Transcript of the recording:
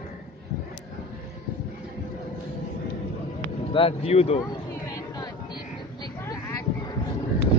That view though.